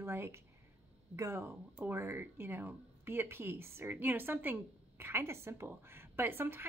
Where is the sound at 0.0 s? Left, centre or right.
Right.